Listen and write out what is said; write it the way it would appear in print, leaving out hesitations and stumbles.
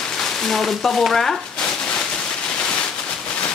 And all the bubble wrap.